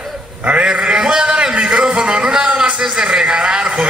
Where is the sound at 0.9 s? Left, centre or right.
Right.